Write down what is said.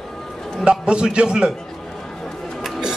Ndax bésu jëf la.